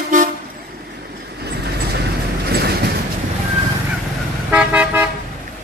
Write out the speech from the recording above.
(no speech)